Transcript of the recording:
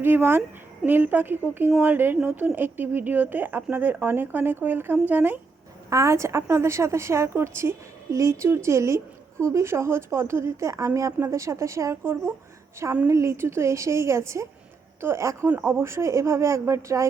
Everyone, নীলপাখি cooking ওয়ার্ল্ডের নতুন একটি ভিডিওতে আপনাদের অনেক অনেক welcome জানাই। আজ আপনাদের সাথে শেয়ার করছি লিচুর জেলি। খুবই সহজ পদ্ধতিতে আমি আপনাদের সাথে শেয়ার করব। সামনে লিচু তো এসেই গেছে, তো এখন অবশ্যই এভাবে একবার ট্রাই।